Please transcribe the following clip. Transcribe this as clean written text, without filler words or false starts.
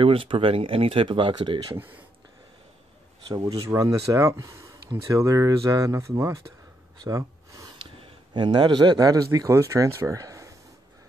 Is preventing any type of oxidation. So we'll just run this out until there is nothing left. And that is it. That is the closed transfer.